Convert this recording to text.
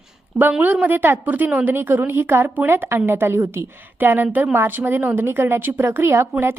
बंगळुरूमध्ये तात्पुरती नोंदणी करून ही कार पुण्यात आणण्यात आली होती. त्यानंतर मार्चमध्ये नोंदणी करण्याची प्रक्रिया पुण्यात.